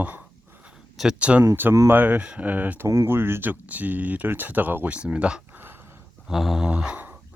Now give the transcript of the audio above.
제천 전말 동굴 유적지를 찾아가고 있습니다.